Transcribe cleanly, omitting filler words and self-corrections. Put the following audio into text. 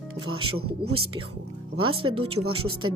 Вашого успіху. Вас ведуть у вашу стабільність.